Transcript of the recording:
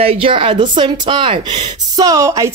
Nigeria at the same time. So I